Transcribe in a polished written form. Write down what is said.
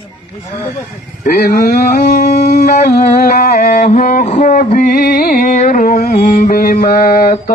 إن الله خبير بما.